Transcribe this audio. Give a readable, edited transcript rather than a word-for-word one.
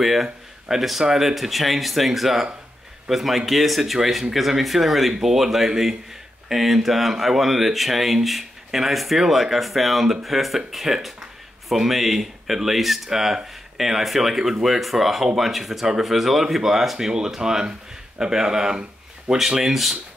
Where I decided to change things up with my gear situation because I've been feeling really bored lately, and I wanted to change, and I feel like I found the perfect kit for me at least, and I feel like it would work for a whole bunch of photographers. A lot of people ask me all the time about which lens